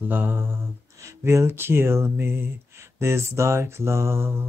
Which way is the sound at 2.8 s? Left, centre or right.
Right.